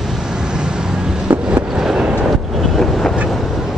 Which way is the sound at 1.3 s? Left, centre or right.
Right.